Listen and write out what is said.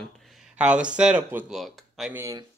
how the setup would look. I mean,